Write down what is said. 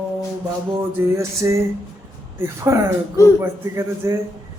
બાબો જે યશ છે તે પણ ખૂબ મસ્તી કરે છે.